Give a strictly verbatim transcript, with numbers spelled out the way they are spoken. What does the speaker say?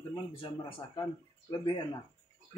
Teman-teman bisa merasakan lebih enak.